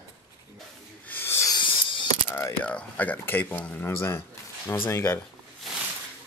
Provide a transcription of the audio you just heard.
All right, y'all. I got the cape on, you know what I'm saying? You know what I'm saying? You got to.